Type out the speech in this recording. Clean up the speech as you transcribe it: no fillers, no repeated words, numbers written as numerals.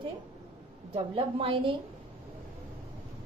Develop mining.